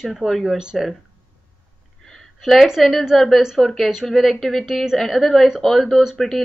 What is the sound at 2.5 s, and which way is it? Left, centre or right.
A woman's voice, centre.